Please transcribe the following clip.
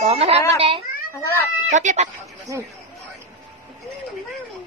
Masarap ba, te? Masarap. Pati.